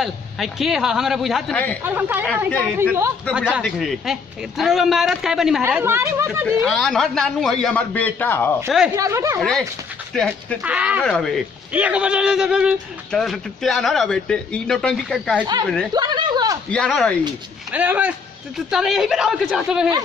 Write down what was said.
है के हा हमरा बुझात नहीं। और हम काहे नहीं चाहत हई हो? तो बुझा देख रे। तोरा मारत काहे बनी महाराज? मारी मत जी। आनहर नानू है, हमार बेटा हो। ए यार बेटा। अरे ते आनहर हवे। एक बजे। ते आनहर हवे, ते ई नौटंकी का काहे की रे? तू आना हुआ। ई आनहर है। अरे हमर तोरा यही बनावे के चाहत रहे।